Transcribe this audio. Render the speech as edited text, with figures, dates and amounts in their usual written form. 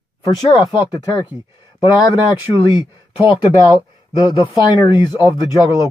For sure I fucked a turkey, but I haven't actually talked about the fineries of the Juggalo